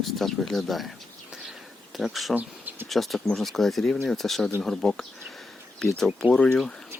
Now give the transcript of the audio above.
Ось так виглядає. Так що участок, можна сказати, рівний. Оце ще один горбок під опорою.